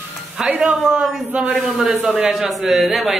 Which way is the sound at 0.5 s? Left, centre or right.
Right.